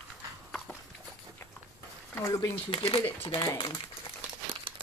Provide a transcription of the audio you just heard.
Oh, you're being too good at it today.